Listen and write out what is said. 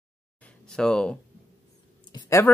So, if ever